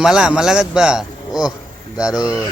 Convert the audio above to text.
মালা মালা গাঁথবা? ওহ দারুণ।